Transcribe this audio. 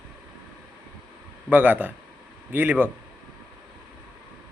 बघ आता गेली बघ.